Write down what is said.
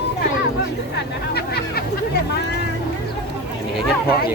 อันนี้ก็เฮ็ดเพาะอีก